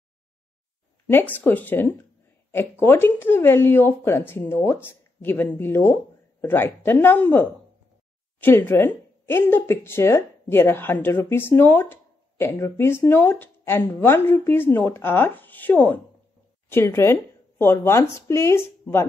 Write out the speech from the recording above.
Next question. According to the value of currency notes given below, write the number. Children, in the picture there are 100 rupees note, 10 rupees note and 1 rupees note are shown. Children, for ones place 1.